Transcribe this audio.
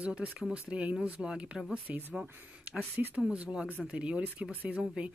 Outras que eu mostrei aí nos vlogs pra vocês. Assistam os vlogs anteriores que vocês vão ver.